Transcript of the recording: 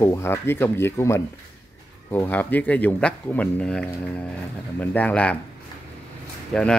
Phù hợp với công việc của mình, phù hợp với cái vùng đất của mình đang làm. Cho nên.